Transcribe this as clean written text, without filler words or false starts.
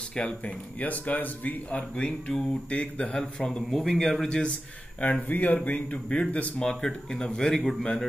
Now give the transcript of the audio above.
Scalping. Yes guys, we are going to take the help from the moving averages and we are going to beat this market in a very good manner.